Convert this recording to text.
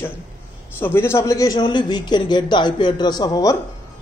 So with this application only we can get the IP address of our